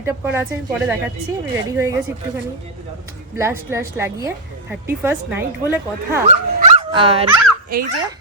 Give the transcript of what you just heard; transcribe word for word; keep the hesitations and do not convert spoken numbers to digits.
Up করা আছে, আমি পরে দেখাচ্ছি। আমি রেডি হয়ে গেছি একটুখানি ব্লাশ ট্লাশ লাগিয়ে, thirty first night বলে কথা। আর এই যে।